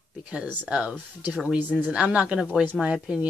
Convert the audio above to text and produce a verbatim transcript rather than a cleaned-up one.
because of different reasons, and I'm not gonna voice my opinion.